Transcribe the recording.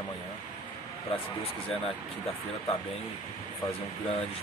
Amanhã, para, se Deus quiser, na quinta-feira tá bem e fazer um grande